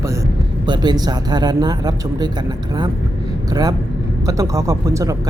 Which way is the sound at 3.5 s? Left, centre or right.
Centre.